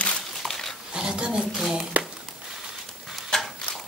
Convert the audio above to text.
改めて。